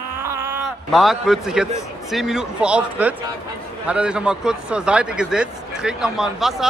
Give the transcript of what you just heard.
Marc wird sich jetzt 10 Minuten vor Auftritt, hat er sich nochmal kurz zur Seite gesetzt, trinkt nochmal ein Wasser.